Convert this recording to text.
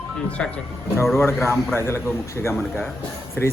Start చేయండి. చౌడవాడ గ్రామ ప్రజలకు ముఖ్య గమనిక, శ్రీ.